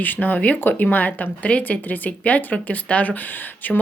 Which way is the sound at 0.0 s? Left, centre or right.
Left.